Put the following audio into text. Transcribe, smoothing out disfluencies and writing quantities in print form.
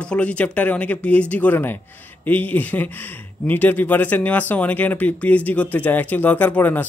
Morphology চ্যাপ্টারে অনেকে PhD করে নেয়। এই নিটের প্রিপারেশন নেওয়ার সময় অনেকে এখানে পিএইচডি করতে চায়, অ্যাকচুয়ালি দরকার পড়ে না।